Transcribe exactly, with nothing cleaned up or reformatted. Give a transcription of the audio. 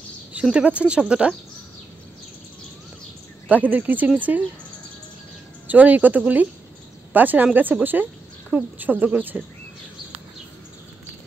শুনতে পাচ্ছেন শব্দটা? পাখিদের কিচিরমিচির। চড়ুই কতগুলি পাশের আম গাছে বসে খুব শব্দ করছে।